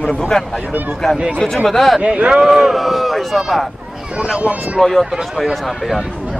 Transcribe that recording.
Rembukan, ayo rembukan. Setuju mboten? Yo. Iso, Pak. Nek wong Suloyo terus kaya sampean.